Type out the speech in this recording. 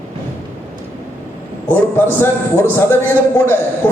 1%, 1% கூட.